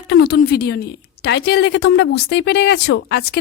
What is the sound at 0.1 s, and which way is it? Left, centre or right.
A woman's voice, left.